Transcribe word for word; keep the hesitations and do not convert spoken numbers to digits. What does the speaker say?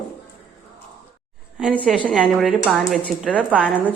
അതിനുശേഷം ഞാനിവിടെ ഒരു പാൻ വെച്ചിട്ട് പാനൊന്ന്.